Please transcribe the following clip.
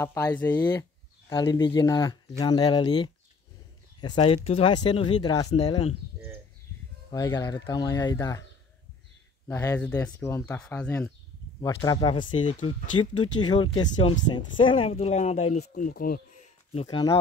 Rapaz aí, tá ali medindo a janela ali. Essa aí tudo vai ser no vidraço, né, Leandro? É. Olha aí, galera, o tamanho aí da residência que o homem tá fazendo. Vou mostrar pra vocês aqui o tipo do tijolo que esse homem senta. Vocês lembram do Leandro aí no canal?